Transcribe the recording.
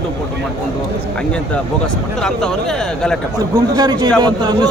ಪೋಟು ಮಾಡಿಕೊಂಡು ಹಂಗೆ ಅಂತ ಬೋಗಸ್ ಮಾಡ್ತಾರೆ, ಅಂಥವ್ರಿಗೆ ಗಲಾಟೆ ಮಾಡ್ತಾರೆ. ಗುಂಪುಗಾರಿಕೆ ಇದೆ ಅಂತ.